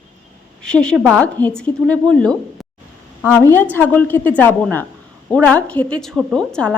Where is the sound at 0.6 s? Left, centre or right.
Centre.